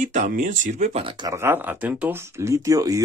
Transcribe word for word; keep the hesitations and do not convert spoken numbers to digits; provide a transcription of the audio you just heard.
Y también sirve para cargar, atentos, litio y